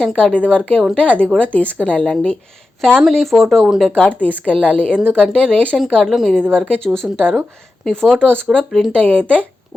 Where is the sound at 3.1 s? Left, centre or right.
Centre.